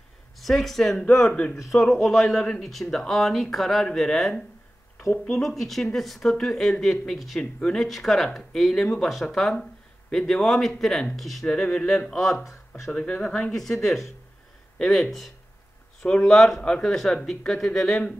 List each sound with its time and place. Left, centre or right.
0.4 s speech: centre
11.4 s speech: centre
12.1 s speech: centre
12.9 s speech: centre
13.5 s speech: centre